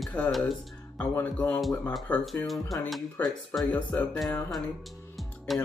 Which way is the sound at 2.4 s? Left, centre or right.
Centre.